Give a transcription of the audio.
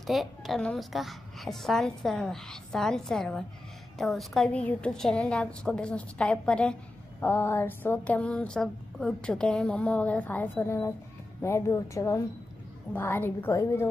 थे, क्या नाम उसका, हसान सरवर, तो उसका भी यूट्यूब चैनल है, आप उसको भी सब्सक्राइब करें। और सो के हम सब उठ चुके हैं, मम्मा वगैरह सारे सोने में, मैं भी उठ चुका हूँ। बाहर भी कोई भी।